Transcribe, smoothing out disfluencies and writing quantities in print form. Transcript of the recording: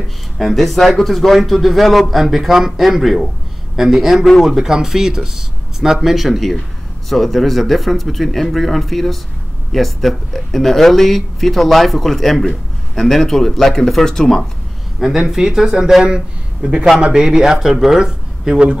And this zygote is going to develop and become embryo, and the embryo will become fetus. It's not mentioned here. So there is a difference between embryo and fetus. Yes, in the early fetal life we call it embryo, and then it will, like in the first 2 months, and then fetus, and then it become a baby after birth. He will